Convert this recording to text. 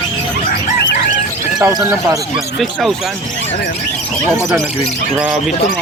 6,000 lang pares yan. 6,000. Ano yan? Opa na green. Grabe ito.